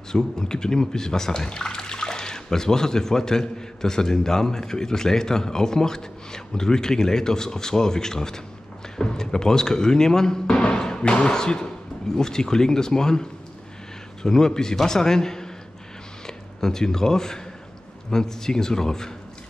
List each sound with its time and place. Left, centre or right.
0.1 s speech: centre